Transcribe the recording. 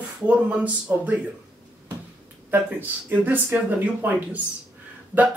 4 months of the year. That means in this case the new point is the